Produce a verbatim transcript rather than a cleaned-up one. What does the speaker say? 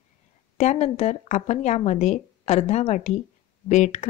त्यानंतर आपण यामध्ये अर्धा वाटी ब्रेड.